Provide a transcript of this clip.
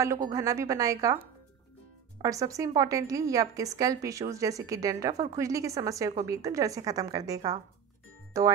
बालों को घना भी बनाएगा और सबसे इम्पॉर्टेंटली ये आपके स्कैल्प इश्यूज जैसे कि डैंड्रफ और खुजली की समस्या को भी एकदम जड़ से ख़त्म कर देगा। तो।